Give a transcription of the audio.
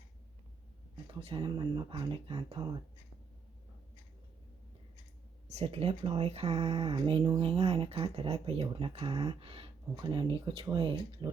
ต้องใช้น้ำมันมะพร้าวในการทอด เสร็จเรียบร้อยค่ะ เมนูง่ายๆนะคะ แต่ได้ประโยชน์นะคะ ผงคะแนนนี้ก็ช่วยลด